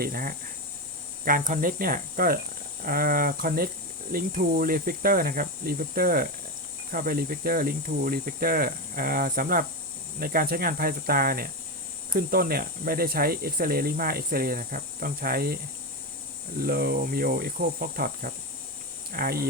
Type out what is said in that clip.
นะฮะ การ connect เนี่ยก็ connect link to reflector นะครับ reflector เข้าไป reflector link to reflector สำหรับในการใช้งาน Pi-Star เนี่ย ขึ้นต้นเนี่ยไม่ได้ใช้ X-ray Lima X-ray นะครับ ต้องใช้ Romeo Echo Foxtrot ครับ RE.